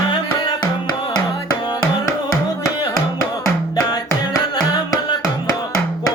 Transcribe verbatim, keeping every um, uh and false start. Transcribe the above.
મલકમો કોમરું દેહમો ડાચણના મલકમો.